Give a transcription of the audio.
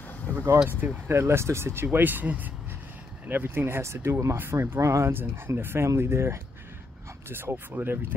In regards to that Leicester situation and everything that has to do with my friend Bronze and their family there, I'm just hopeful that everything.